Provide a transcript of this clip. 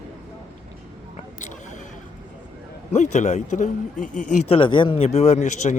No i tyle, i tyle wiem, nie byłem jeszcze,